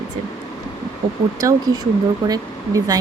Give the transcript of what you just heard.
ওপরটাও কি সুন্দর করে ডিজাইন।